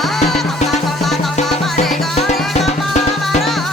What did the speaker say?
ଖମ୍ବା ଖମ୍ବା ଖମ୍ବା ମାଡ଼େ ଗଳି ଖମ୍ବା ମାର।